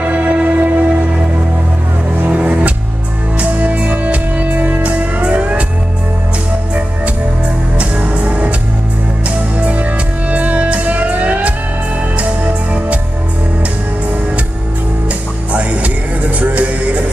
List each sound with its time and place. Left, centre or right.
0.0 s music: right
2.2 s music: right
7.8 s music: right
9.6 s music: right
15.5 s music: right